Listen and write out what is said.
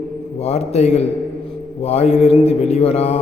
வார்த்தைகள் வாயிலிருந்து வெளிவரா.